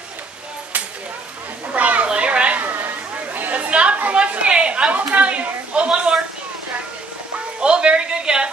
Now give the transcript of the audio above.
Probably, right? It's not from what she ate, I will tell you. Oh, one more. Oh, very good guess.